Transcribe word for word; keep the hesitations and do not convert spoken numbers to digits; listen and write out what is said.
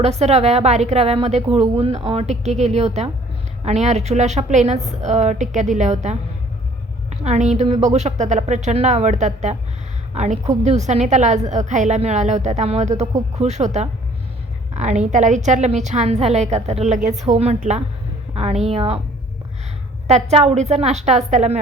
थोडंसं रव्या बारीक रव्यामध्ये घोळवून टिक्की केली होत्या आणि अर्चूला अशा प्लेनच टिक्क्या दिल्या होत्या. आणि तुम्ही बघू शकता त्याला प्रचंड आवडतात त्या आणि खूप दिवसांनी त्याला आज खायला मिळाल्या होत्या, त्यामुळे तो तो खूप खुश होता. आणि त्याला विचारलं मी छान झालं आहे का, तर लगेच हो म्हटला. आणि त्याच्या आवडीचा नाश्ता आज त्याला मिळाला.